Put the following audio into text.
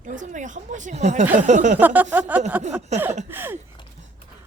6명이 한 번씩만 할.